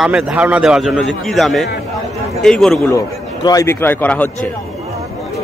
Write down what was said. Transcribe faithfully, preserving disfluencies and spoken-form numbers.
দামে ধারণা দেওয়ার জন্য যে কি দামে এই গরুগুলো ক্রয় বিক্রয় করা হচ্ছে।